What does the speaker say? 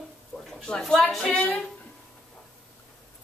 Flexion.